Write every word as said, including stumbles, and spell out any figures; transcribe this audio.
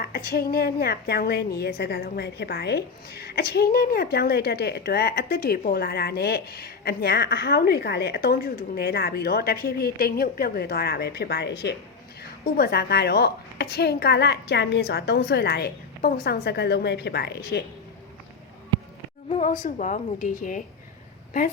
အချိန်နဲ့အမျှပြောင်းလဲနေတဲ့စကားလုံးပဲဖြစ်ပါတယ်။အချိန်နဲ့အမျှပြောင်းလဲတတ်တဲ့အတွက်အသစ်တွေပေါ်လာတာနဲ့အမျှအဟောင်းတွေကလည်းအသုံးပြုသူနည်းလာပြီးတော့တဖြည်းဖြည်းတိမ်မြုပ်ပျောက်ကွယ်သွားတာပဲဖြစ်ပါတယ်ရှင့်။ဥပစာကတော့အချိန်ကာလကြာမြင့်စွာသုံးစွဲလာတဲ့ပုံဆောင်စကားလုံးပဲဖြစ်ပါတယ်ရှင့်။လူမှုအုပ်စုပေါ်မူတည်ခြင်း။